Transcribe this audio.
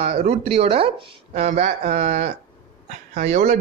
Root த்ரீயோட எவ்வளோ?